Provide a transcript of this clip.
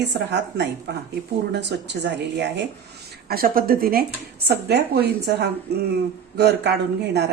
राहत नाही. पहा, हे पूर्ण स्वच्छ झालेली आहे. अशा पद्धतीने सगळ्या कोळींचा हा गर काढून घेणार.